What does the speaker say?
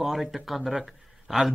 uit te kan ruk. Daar's